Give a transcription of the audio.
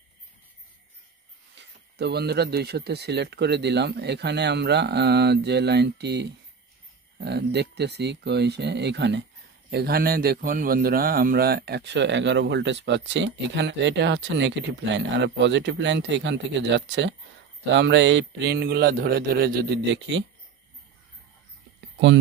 তো বন্ধুরা 200-তে সিলেক্ট করে দিলাম। এখানে আমরা যে লাইনটি দেখতেছি কইসে এখানে দেখুন বন্ধুরা আমরা 111 ভোল্টেজ পাচ্ছি এখানে। এটা হচ্ছে নেগেটিভ লাইন, আর পজিটিভ লাইন তো এখান থেকে যাচ্ছে। তো আমরা এই প্রিন্টগুলো ধরে ধরে যদি দেখি কোন